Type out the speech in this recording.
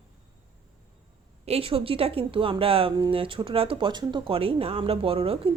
এই সবজিটা কিন্তু আমরা ছোটরা তো পছন্দ করেই না, আমরা বড়রাও কিন্তু।